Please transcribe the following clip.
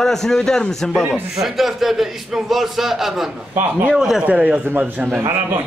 Parasını öder misin baba? Şu defterde ismim varsa hemen. Niye o deftere yazdırmadın sen beni? Bana bak.